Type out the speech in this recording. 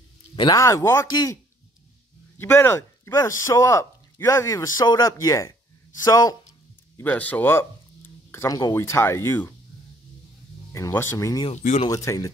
And I, Rocky, you better show up. You haven't even showed up yet. So, you better show up, because I'm going to retire you. In WrestleMania, we're going to retain the